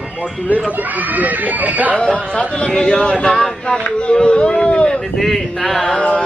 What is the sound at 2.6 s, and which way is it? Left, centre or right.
Speech, centre.